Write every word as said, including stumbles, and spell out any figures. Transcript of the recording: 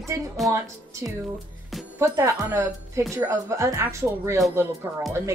Didn't want to put that on a picture of an actual real little girl and make